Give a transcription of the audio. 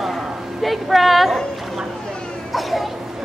Take a breath.